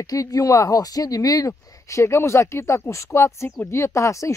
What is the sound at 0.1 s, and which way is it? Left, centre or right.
Speech, left.